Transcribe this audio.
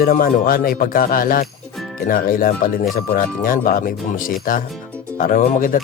Ng manukan ay pagkakalat. Kinakailangan palinisan po natin yan, baka may bumisita. Para naman maganda.